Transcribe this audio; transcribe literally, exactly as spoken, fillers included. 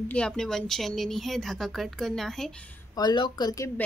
आपने वन चैन लेनी है, धागा कट करना है और लॉक करके।